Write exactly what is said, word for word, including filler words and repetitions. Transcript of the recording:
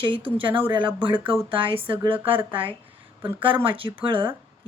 तुमच्या नवऱ्याला भडकवताय, सगळं करताय, पण कर्माची फळं.